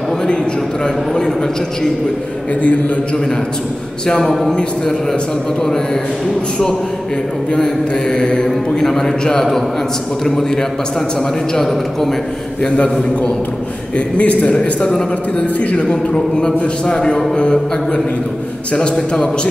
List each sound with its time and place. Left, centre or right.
0.8 s a man's voice: centre
7.5 s mantra: centre
13.9 s a man's voice: left
14.8 s mantra: centre
15.3 s a man's voice: left